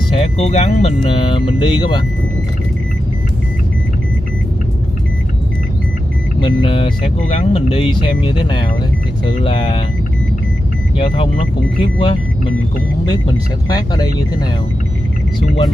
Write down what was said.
Sẽ cố gắng mình đi các bạn. Mình sẽ cố gắng mình đi xem như thế nào thôi. Thực sự là giao thông nó khủng khiếp quá, mình cũng không biết mình sẽ thoát ở đây như thế nào. Xung quanh.